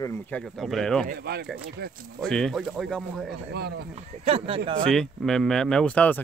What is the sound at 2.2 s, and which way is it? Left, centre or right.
Speech, centre.